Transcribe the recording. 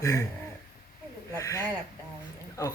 ให้ลูกหลับง่ายหลับได้ เอา